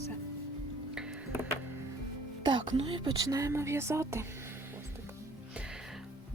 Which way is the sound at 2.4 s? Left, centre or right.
Right.